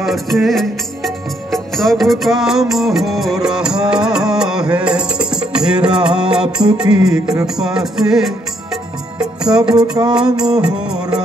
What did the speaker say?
से सब काम हो रहा है, मेरा आपकी कृपा से सब काम हो रहा।